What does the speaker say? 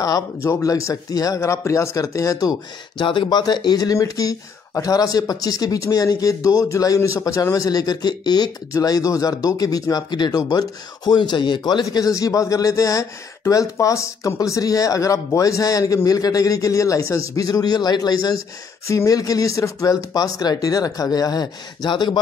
आप जॉब लग सकती है अगर आप प्रयास करते हैं तो। जहाँ तक बात है एज लिमिट की, 18 से 25 के बीच में, यानी कि 2 जुलाई 1995 से लेकर के 1 जुलाई 2002 के बीच में आपकी date of birth होनी चाहिए। क्वालिफिकेशंस की बात कर लेते हैं। 12th पास कंपलसरी है। अगर आप बॉयज़ हैं यानी कि मेल कैटेगरी के लिए लाइसेंस भी जरूरी है, light licence. Female के लिए सिर्फ 12th पास क्राइटेरिया रखा गया है। जहाँ तक